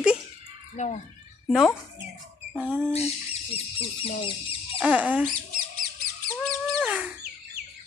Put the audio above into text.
No. No? Ah. It's too small. Ah.